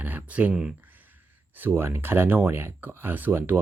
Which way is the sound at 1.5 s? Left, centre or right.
Right.